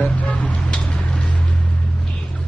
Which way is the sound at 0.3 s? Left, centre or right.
Left.